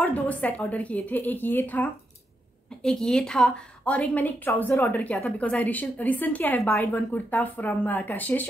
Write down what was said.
और दो set order किए थे, एक ये था, एक ये था और एक मैंने एक ट्राउज़र ऑर्डर किया था because I recently I bought one kurta from Kashish.